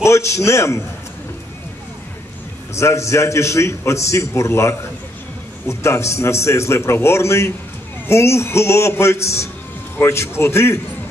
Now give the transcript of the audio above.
Почнем! Завзятіший от всіх бурлак, удавсь на все зле проворний, був хлопець, хоч куди.